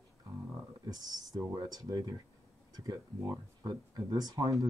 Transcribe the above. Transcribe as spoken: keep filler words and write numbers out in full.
uh, it's still wet later to get more. But at this point,